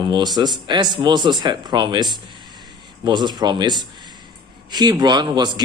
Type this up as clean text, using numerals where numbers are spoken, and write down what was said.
Moses, as Moses had promised, Moses promised, Hebron was